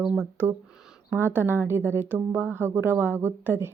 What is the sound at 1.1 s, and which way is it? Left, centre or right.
A woman's voice, right.